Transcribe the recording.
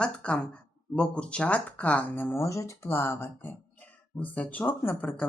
Бо курчатка не можуть плавати. Гусачок на.